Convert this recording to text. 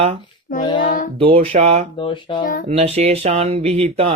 Maya. Dosha. Dosha. Na sheshan.